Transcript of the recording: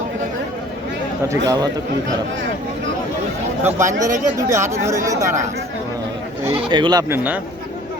তা ঠিক, আবহাওয়া তো খুবই খারাপ। সব বান্ধে রেখে দুটি হাতে ধরে নিয়ে দাঁড়া। এগুলো আপনার না?